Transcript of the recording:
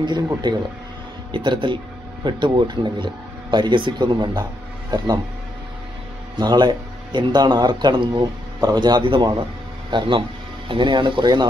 കുട്ടികൾ ഇത്തരത്തിൽ പെട്ടുപോയിട്ടുണ്ടെങ്കിൽ പരിഹസിക്കൊന്നും വേണ്ട. കാരണം നാളെ എന്താണ് ആർക്കാണെന്നൊന്നും പ്രവചനാതീതമാണ്. കാരണം അങ്ങനെയാണ് കുറേ നാൾ.